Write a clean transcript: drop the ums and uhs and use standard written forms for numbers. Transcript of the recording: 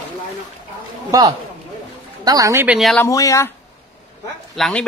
ป้อ ตังหลังนี่เป๋นหยัง ลำห้วยอะ หลังนี่